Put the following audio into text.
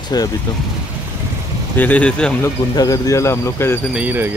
अच्छा है अभी तो, पहले जैसे हम लोग गुंडागर्दी वाला हम लोग का जैसे नहीं रह गया।